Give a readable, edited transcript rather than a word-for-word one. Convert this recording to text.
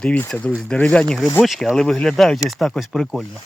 Дивіться, друзі, дерев'яні грибочки, але виглядають ось так ось прикольно.